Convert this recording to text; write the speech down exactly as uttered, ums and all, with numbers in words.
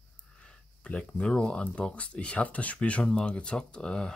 Black Mirror Unboxed. Ich habe das Spiel schon mal gezockt, äh,